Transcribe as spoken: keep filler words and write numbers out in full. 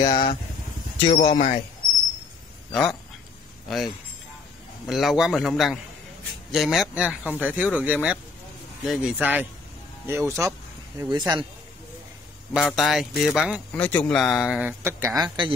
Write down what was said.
À, chưa bo mài đó. Rồi mình lâu quá mình không đăng. Dây mép nha, không thể thiếu được dây mép, dây ghi sai, dây u shop, dây quỷ xanh, bao tay, bia bắn, nói chung là tất cả cái gì.